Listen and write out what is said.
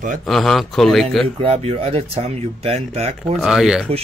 Butt. Koleka. And then you grab your other thumb, you bend backwards, and you push.